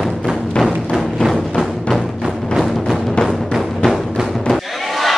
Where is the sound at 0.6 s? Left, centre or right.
Centre.